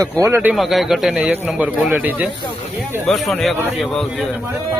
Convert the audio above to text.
ક્વોલિટીમાં કઈ ઘટે નહીં, એક નંબર ક્વોલિટી છે. 201 રૂપિયા ભાવ છે.